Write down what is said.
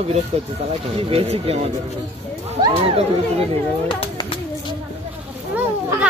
বিরক্ত হচ্ছে, তারা কি বেশি কি আমাদের। আমি একটা ছবি তুলে নিই।